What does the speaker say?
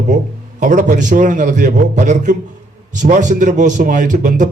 അവിടെ പരിശോധന നടത്തിയപ്പോൾ പലർക്കും സുഭാഷ് ചന്ദ്രബോസുമായിട്ട്.